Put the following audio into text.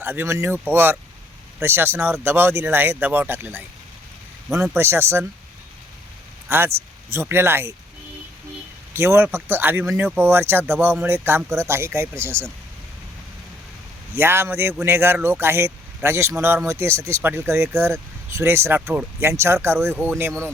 अभिमन्यू पवार प्रशासनावर दबाव दिलेला आहे, दबाव टाकलेला आहे, म्हणून प्रशासन आज झोपलेलं आहे. केवळ फक्त अभिमन्यू पवारच्या दबावामुळे काम करत आहे काही प्रशासन? यामध्ये गुन्हेगार लोक आहेत. राजेश मनोहर मोहिते, सतीश पाटील कव्हेकर, सुरेश राठोड यांच्यावर कारवाई होऊ नये म्हणून.